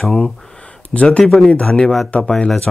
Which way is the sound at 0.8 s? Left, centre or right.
Left.